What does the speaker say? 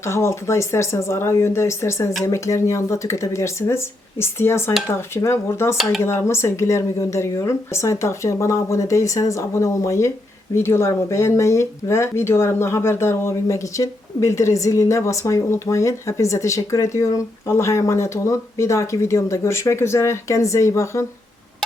Kahvaltıda isterseniz ara öğünde, isterseniz yemeklerin yanında tüketebilirsiniz. İsteyen sayın takipçime buradan saygılarımı, sevgilerimi gönderiyorum. Sayın takipçilerim, bana abone değilseniz abone olmayı, videolarımı beğenmeyi ve videolarımdan haberdar olabilmek için bildiri ziline basmayı unutmayın. Hepinize teşekkür ediyorum. Allah'a emanet olun. Bir dahaki videomda görüşmek üzere. Kendinize iyi bakın.